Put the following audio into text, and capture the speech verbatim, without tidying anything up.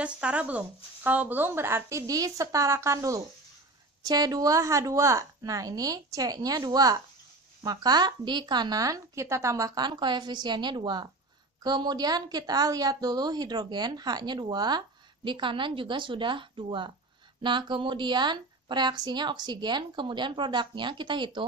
Setara belum? Kalau belum berarti disetarakan dulu. C dua H dua. Nah, ini C-nya dua. Maka di kanan kita tambahkan koefisiennya dua. Kemudian kita lihat dulu hidrogen, H-nya dua. Di kanan juga sudah dua. Nah, kemudian reaksinya oksigen, kemudian produknya kita hitung.